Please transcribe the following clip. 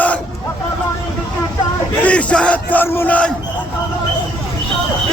পীর সাহেব চরমোনাই।